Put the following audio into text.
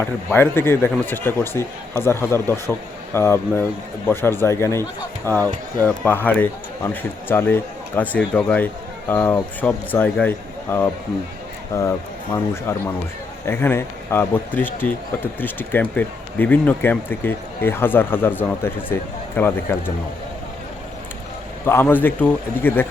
মাঠের বাইরে থেকে দেখানোর চেষ্টা করছি। হাজার হাজার দর্শক, বসার জায়গা নেই। পাহাড়ে, মানুষের চালে, গাছের ডগায়, সব জায়গায় মানুষ আর মানুষ। এখানে 32টি বা 33টি ক্যাম্পের বিভিন্ন ক্যাম্প থেকে এই হাজার হাজার জনতা এসেছে খেলা দেখার জন্য। তো আমরা যদি একটু এদিকে।